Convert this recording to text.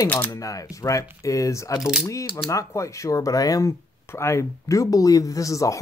On the knives, right, is I believe, I'm not quite sure, but I do believe that this is a